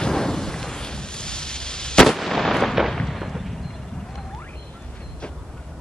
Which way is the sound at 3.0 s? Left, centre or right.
Centre.